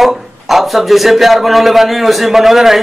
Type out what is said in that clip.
आप सब जैसे प्यार बनौले बानी वैसे बनौले रही।